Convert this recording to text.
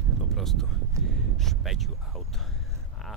Po prostu szpecił auto. A.